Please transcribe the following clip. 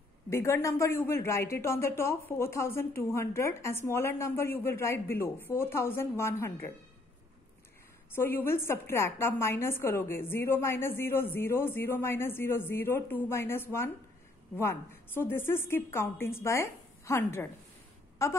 Bigger number you will write it on the top, 4200, and smaller number you will write below, 4100. So you will subtract, आप minus करोगे, 0 minus 0 0, 0 minus 0 0, 2 minus 1 1. So this is skip countings by 100. अब।